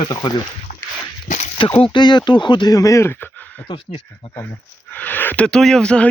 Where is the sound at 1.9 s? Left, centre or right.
Left.